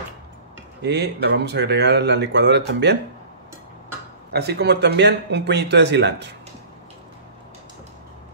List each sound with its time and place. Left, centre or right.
0.8 s speech: right
4.3 s speech: right